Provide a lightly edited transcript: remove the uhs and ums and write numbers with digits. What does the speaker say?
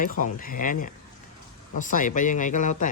ของแท้เนี่ย เราใส่ไปยังไงก็แล้วแต่